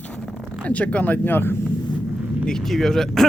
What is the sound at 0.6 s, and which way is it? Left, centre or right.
Speech, left.